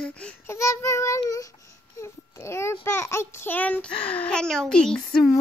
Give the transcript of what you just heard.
Is everyone there? But I can't kind of Big.